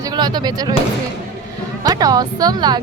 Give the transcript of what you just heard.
যেগুলো হয়তো বেঁচে রয়েছে, বাট অসম।